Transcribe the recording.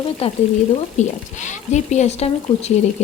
তাতে দিয়ে দেবো পেঁয়াজ। যে পেঁয়াজটা আমি কুচিয়ে রেখে।